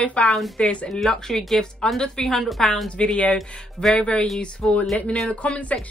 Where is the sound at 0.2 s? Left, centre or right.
Left.